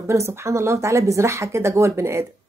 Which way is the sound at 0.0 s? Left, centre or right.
Right.